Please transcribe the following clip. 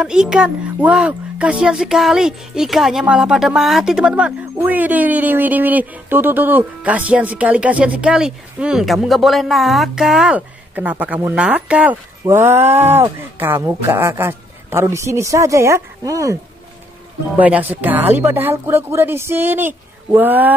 Ikan. Wow, kasihan sekali. Ikannya malah pada mati, teman-teman. Widih, widih, widih, widih. Tuh, tuh, tuh, tuh. Kasihan sekali, kasihan sekali. Kamu nggak boleh nakal. Kenapa kamu nakal? Wow, kamu kakak taruh di sini saja ya. Banyak sekali padahal kura-kura di sini. Wow.